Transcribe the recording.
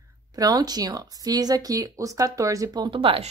Prontinho, ó. Fiz aqui os 14 pontos baixos.